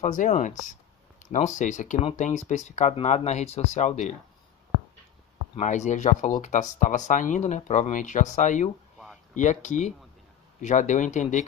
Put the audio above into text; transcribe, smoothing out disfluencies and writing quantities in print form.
Fazer antes. Não sei, isso aqui não tem especificado nada na rede social dele. Mas ele já falou que estava saindo, né? Provavelmente já saiu. E aqui já deu a entender que